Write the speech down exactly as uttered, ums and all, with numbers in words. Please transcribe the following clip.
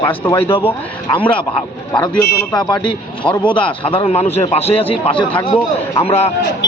বাস্তবায়িত হব। আমরা ভারতীয় জনতা পার্টি সর্বদা সাধারণ মানুষের পাশে আছি, পাশে থাকব আমরা।